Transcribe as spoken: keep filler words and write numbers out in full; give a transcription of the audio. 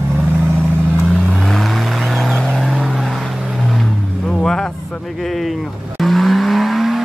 Suaça, amiguinho.